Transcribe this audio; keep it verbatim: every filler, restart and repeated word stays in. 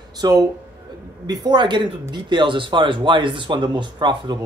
So before I get into details as far as why is this one the most profitable